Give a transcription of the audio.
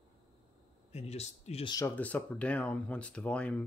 And you just shove this up or down once the volume